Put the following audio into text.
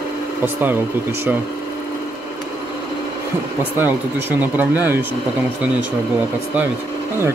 Поставил тут еще направляющую, потому что нечего было подставить. Они